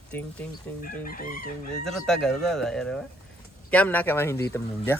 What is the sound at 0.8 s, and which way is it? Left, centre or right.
Chicken, left.